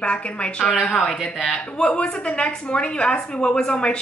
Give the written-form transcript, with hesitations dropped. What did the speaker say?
Back in my chair. I don't know how I did that. What was it the next morning you asked me what was on my